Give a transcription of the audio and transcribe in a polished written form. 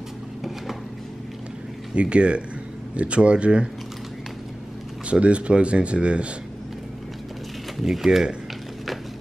You get the charger. So this plugs into this. You get